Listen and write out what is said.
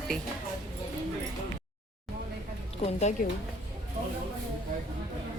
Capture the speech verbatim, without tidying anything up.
कोणता घेऊ?